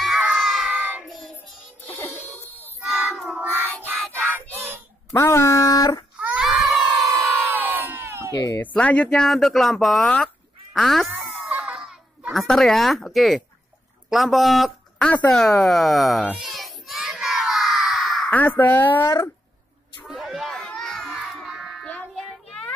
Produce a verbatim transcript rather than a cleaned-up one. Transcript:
Di sini semuanya cantik. Mawar. Oke, selanjutnya untuk kelompok As Aster ya. Oke. Kelompok Aster. Aster.